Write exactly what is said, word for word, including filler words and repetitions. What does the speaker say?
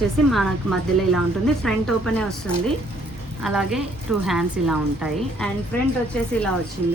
వచ్చేసి మనకు మధ్యలో ఇలా ఉంటుంది. ఫ్రంట్ ఓపెనే వస్తుంది. అలాగే టూ హ్యాండ్స్ ఇలా ఉంటాయి. అండ్ ఫ్రంట్ వచ్చేసి ఇలా వచ్చింది.